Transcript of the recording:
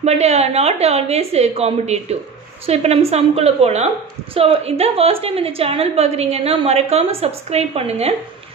But not always commutative. So இப்போ நம்ம சம்குள்ளே போகலாம். ஸோ இதான் ஃபர்ஸ்ட் டைம் இந்த சேனல் பார்க்குறீங்கன்னா மறக்காமல் சப்ஸ்கிரைப் பண்ணுங்கள்.